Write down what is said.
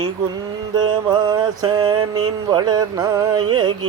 வைகுந்தவாசனின் Valarnayaki.